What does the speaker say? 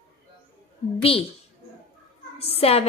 B. 7.